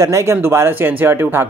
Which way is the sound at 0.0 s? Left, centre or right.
Right.